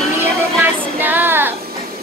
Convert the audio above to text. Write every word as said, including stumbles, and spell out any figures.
Nice enough.